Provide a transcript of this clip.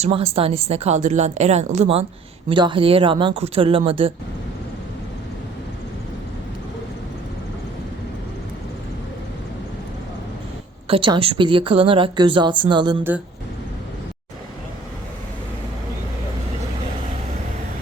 Hastanesi'ne kaldırılan Eren Ilıman müdahaleye rağmen kurtarılamadı. Kaçan şüpheli yakalanarak gözaltına alındı.